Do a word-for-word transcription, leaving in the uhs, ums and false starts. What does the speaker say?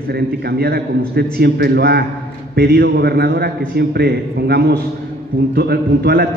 Diferente y cambiada, como usted siempre lo ha pedido, gobernadora, que siempre pongamos punto, puntual atención.